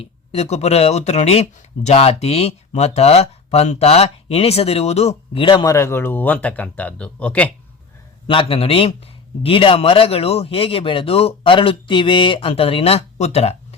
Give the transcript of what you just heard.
ಇದಕ್ಕೂ ಉತ್ತರ ನೋಡಿ, ಜಾತಿ ಮತ ಪಂಥ ಎಣಿಸದಿರುವುದು ಗಿಡ ಮರಗಳು ಅಂತಕ್ಕಂಥದ್ದು. ಓಕೆ, ನಾಲ್ಕನೇ ನೋಡಿ, ಗಿಡ ಮರಗಳು ಹೇಗೆ ಬೆಳೆದು ಅರಳುತ್ತಿವೆ ಅಂತಂದ್ರೆ ಇನ್ನ ಉತ್ತರ.